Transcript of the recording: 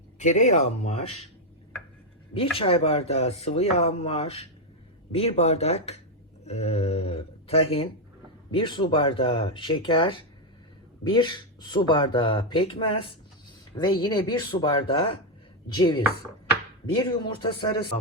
Tereyağım var. Bir çay bardağı sıvı yağım var. Bir bardak tahin, bir su bardağı şeker, bir su bardağı pekmez ve yine bir su bardağı ceviz. Bir yumurta sarısı.